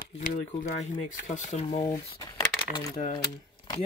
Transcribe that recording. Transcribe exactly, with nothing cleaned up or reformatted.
He's a really cool guy. He makes custom molds, and um, yeah.